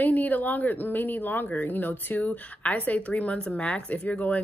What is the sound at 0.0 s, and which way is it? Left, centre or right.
A woman's voice, left.